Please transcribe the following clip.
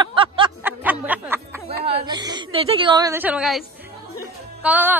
Come with us. Come with us. They're taking over the channel, guys. Go, go, go.